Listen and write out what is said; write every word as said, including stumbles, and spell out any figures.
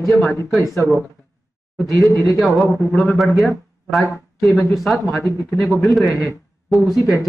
महाद्वीप का हिस्सा हुआ करता था। तो धीरे धीरे क्या हुआ, वो टुकड़ों में बट गया और आज के में जो सात महाद्वीप दिखने को मिल रहे हैं वो उसी पेंजिया।